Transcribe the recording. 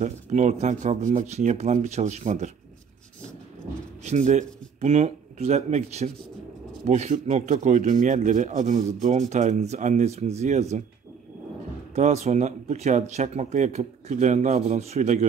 Bunu ortadan kaldırmak için yapılan bir çalışmadır. Şimdi bunu düzeltmek için boşluk nokta koyduğum yerlere adınızı, doğum tarihinizi, anne isminizi yazın. Daha sonra bu kağıdı çakmakla yakıp küllerini lavabodan suyla gönderin.